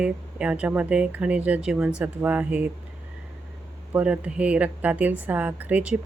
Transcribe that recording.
याच्यामध्ये खनिज जीवनसत्व आहेत. परत हे रक्तातील साखरेची.